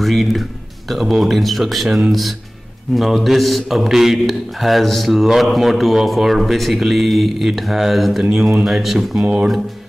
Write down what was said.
Read the about instructions. Now this update has a lot more to offer. Basically, it has the new Nightshift mode.